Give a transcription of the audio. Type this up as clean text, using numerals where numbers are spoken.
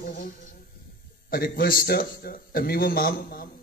I request MEO ma'am.